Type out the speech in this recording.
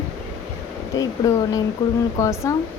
అయితే ఇప్పుడు నేను కుడుముల కోసం.